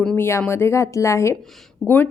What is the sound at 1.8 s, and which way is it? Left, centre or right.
Speech, left.